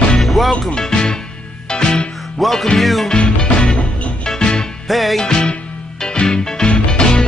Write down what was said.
Welcome. Welcome you. Hey.